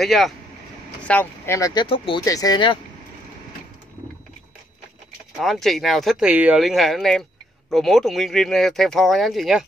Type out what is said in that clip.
Thấy chưa? Xong, em đã kết thúc buổi chạy xe nhé. Đó, anh chị nào thích thì liên hệ anh em. Đồ mốt nguyên riêng theo Ford nhé anh chị nhé.